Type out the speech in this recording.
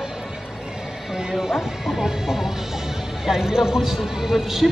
Heel erg. Kijk, hier poetst het, je wordt er super.